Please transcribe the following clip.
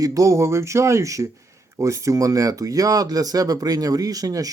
І довго вивчаючи ось цю монету, я для себе прийняв рішення,